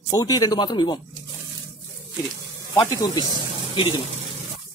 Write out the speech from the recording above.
ఒకటి రెండు మాత్రం ఇవ్వం. ఇది 42 రూపీస్ ఈ డిజైన్.